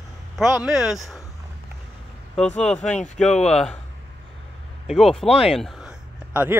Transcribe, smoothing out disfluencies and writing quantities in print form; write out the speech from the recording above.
Problem is, those little things go, they go flying out here.